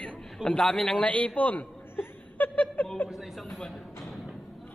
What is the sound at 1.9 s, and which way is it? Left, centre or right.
Chuckle, left.